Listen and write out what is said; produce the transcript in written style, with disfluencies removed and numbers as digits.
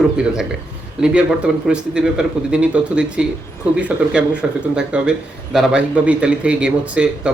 সুরক্ষিত থাকবে। লিবিয়ার বর্তমান পরিস্থিতির ব্যাপারে প্রতিদিনই তথ্য দিচ্ছি, খুবই সতর্ক এবং সচেতন থাকতে হবে। ধারাবাহিকভাবে ইতালি থেকে গেম হচ্ছে।